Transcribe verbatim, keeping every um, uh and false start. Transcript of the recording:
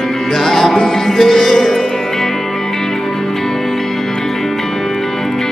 And I'll be there.